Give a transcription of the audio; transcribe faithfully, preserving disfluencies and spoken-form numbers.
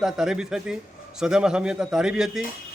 હતા ત્યારે બી થતી, સધર્મા સ્વામી હતા ત્યારે બી હતી.